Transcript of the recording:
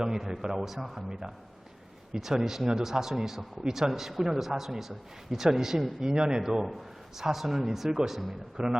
될 거라고 생각합니다. 2020년도 사순이 있었고 2019년도 사순이 있었고 2022년에도 사순은 있을 것입니다. 그러나